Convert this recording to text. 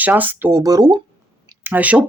Часто беру, щоб